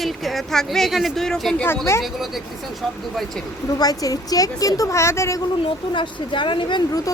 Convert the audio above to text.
থাকবে এখানে দুই রকম থাকবে। যেগুলো দেখতেছেন সব Dubai cherry. Dubai cherry check কিন্তু ভাইয়াদের এগুলো নতুন আসছে, যারা নেবেন দ্রুত।